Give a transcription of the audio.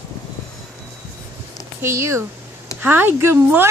Hey you. Hi, good morning.